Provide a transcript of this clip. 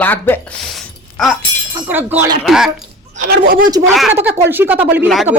লাগবে। গলা আবার বলছি, বলেছি না তোকে কলসির কথা বলবি না, তোকে।